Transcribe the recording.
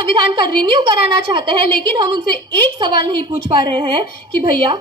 संविधान का रिन्यू कराना चाहते हैं, लेकिन हम उनसे एक सवाल नहीं पूछ पा रहे हैं कि भैया।